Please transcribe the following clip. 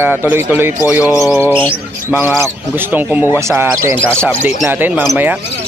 Tuloy-tuloy po yung mga gustong kumuha sa atin. Tapos update natin mamaya.